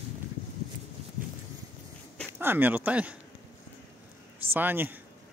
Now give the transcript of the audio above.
А Міротель, сані.